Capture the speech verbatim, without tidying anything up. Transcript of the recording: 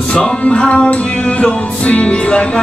Somehow you don't see me like I.